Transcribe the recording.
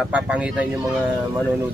Papangitan yung mga manonood.